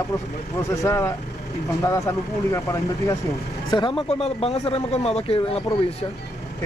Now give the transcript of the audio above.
Procesada y mandada a salud pública para investigación. ¿Van a cerrar más colmado aquí en la provincia?